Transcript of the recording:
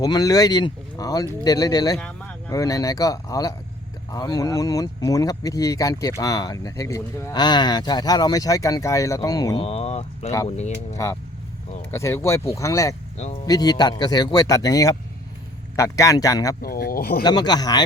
ผมมันเลื้อยดินเอาเด็ดเลยเด็ดเลย งามมาก เออไหนๆก็เอาละเอาหมุนหมุนหมุนหมุนครับวิธีการเก็บเทคนิค หมุนใช่ไหม ใช่ถ้าเราไม่ใช้กรรไกรเราต้องหมุน อ๋อแล้วก็หมุนอย่างเงี้ยใช่ไหม ครับ อ๋อ เกษตรกล้วยปลูกครั้งแรก อ๋อ วิธีตัดเกษตรกล้วยตัดอย่างนี้ครับ ตัดก้านจันทร์ครับ โอ้ แล้วมันก็หาย